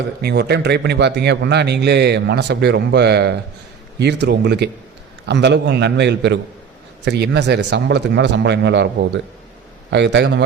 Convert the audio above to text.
நீங்கள் ஒரு time try பண்ணி பார்த்தீங்க அப்படின்னா நீங்களே மனசு அப்படியே ரொம்ப ஈர்த்துரும் உங்களுக்கே. அந்த அளவுக்கு உங்களுக்கு நன்மைகள் பெருகும். சரி, என்ன சார் சம்பளத்துக்கு மேலே சம்பளம் இனிமேல் வரப்போகுது, அதுக்கு தகுந்த மாதிரி.